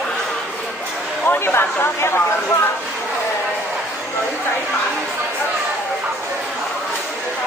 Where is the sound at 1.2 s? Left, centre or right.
Left.